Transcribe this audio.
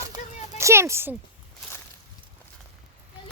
Kimsin?